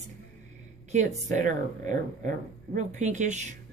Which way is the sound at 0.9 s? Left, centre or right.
Right.